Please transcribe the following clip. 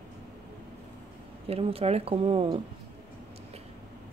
Quiero mostrarles cómo.